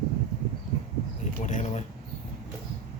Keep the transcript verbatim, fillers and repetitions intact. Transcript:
นี่หัวแดงแล้วไหม